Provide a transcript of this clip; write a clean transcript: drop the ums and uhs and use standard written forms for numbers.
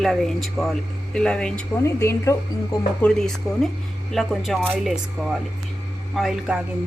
ఇలా వేయించుకోవాలి. ఇలా వేయించుకొని దీంట్లో ఇంకో ముక్కుడు తీసుకొని ఇలా కొంచెం ఆయిల్ వేసుకోవాలి. ఆయిల్ కాగింది.